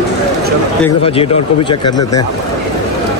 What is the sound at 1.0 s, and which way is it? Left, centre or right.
Speech, centre.